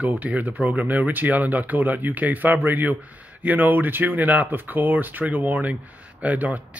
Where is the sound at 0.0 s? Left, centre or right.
Right.